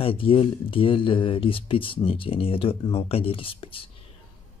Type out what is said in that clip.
ديال ليسبيتس نيت، يعني هادو الموقع ديال ليسبيتس.